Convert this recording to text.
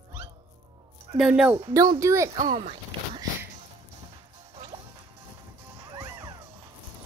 No, no, don't do it. Oh my gosh.